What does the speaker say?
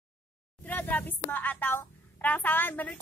Hidrotropisme atau rangsangan menuju.